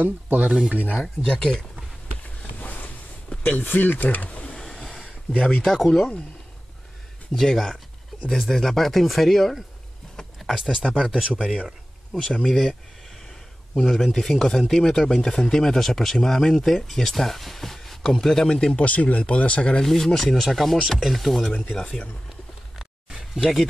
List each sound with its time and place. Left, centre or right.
0.0 s speech: right
2.6 s boat: left
3.4 s speech: left
4.6 s a sound: centre
5.7 s speech: centre
7.3 s speech: centre
10.1 s a sound: centre
10.6 s speech: centre
12.1 s speech: centre
13.7 s speech: centre
18.9 s speech: left
19.8 s speech: centre
23.0 s a sound: centre